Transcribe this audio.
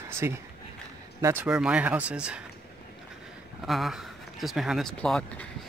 See, that's where my house is. Just behind this plot.